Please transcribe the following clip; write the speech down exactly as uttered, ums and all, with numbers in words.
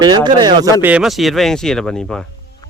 เป็นหยังก็ได้เอาสเปรย์มาฉีดไว้จังซี่ล่ะบัดนี้พ่อ